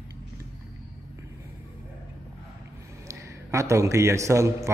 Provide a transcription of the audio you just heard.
Tường thì sơn.